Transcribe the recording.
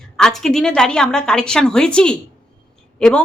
আজকে দিনে দাঁড়িয়ে আমরা কারেকশান হয়েছি এবং।